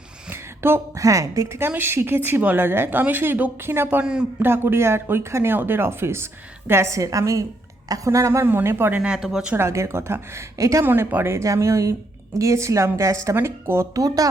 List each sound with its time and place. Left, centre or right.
0.3 s a sound: right
0.9 s speech: right
1.7 s a woman's voice: right
3.6 s a woman's voice: right
4.0 s speech: centre
4.4 s speech: right
8.4 s a woman's voice: right
9.0 s speech: centre
9.6 s speech: right
10.6 s speech: right
10.8 s a woman's voice: right
11.4 s speech: right
13.3 s speech: right
13.9 s speech: right